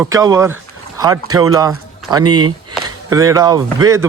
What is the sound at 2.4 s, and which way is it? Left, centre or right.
Chop, right.